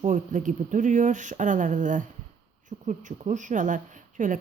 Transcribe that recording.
Boyutlu gibi duruyor. Araları da çukur çukur. Şuralar şöyle.